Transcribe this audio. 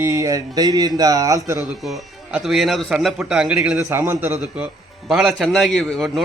ಈ ಡೈರಿಯಿಂದ ಹಾಲು ತರೋದಕ್ಕೂ ಅಥವಾ ಏನಾದರೂ ಸಣ್ಣ ಪುಟ್ಟ ಅಂಗಡಿಗಳಿಂದ ಸಾಮಾನು ತರೋದಕ್ಕೂ ಬಹಳ ಚೆನ್ನಾಗಿ.